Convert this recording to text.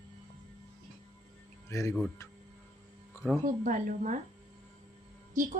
Very good করো। খুব ভালো মা। কি।